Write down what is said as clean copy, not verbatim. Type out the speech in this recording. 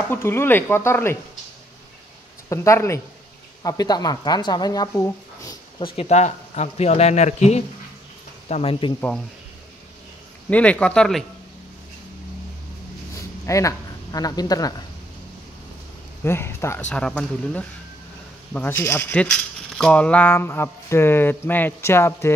Nyapu dulu le, kotor le. Sebentar le. Abi tak makan sampai nyapu. Terus kita Abi oleh energi, kita main pingpong. Ini le, kotor le. Ayo nak, anak pinter nak. Tak sarapan dulu lur. Makasih update kolam, update meja, update.